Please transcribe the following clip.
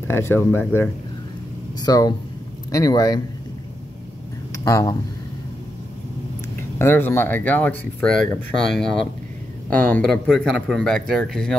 Patch of them back there. So anyway, and there's a Galaxy Phrag I'm trying out, but I kind of put them back there because, you know,